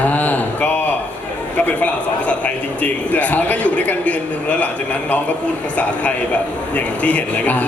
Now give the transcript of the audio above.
ก็เป็นฝรั่งสอนภาษาไทยจริงๆ แล้วก็อยู่ด้วยกันเดือนหนึ่งแล้วหลังจากนั้นน้องก็พูดภาษาไทยแบบอย่างที่เห็นเลยก็คือ